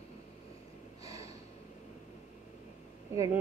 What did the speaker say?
You're